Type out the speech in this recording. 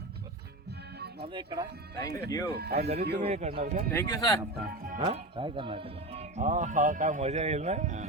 Thank you. हा, घरी तुम्ही हे करणार का? Thank you sir. हा. काय करणार त्याला? हा हा, काय मजा येईल ना.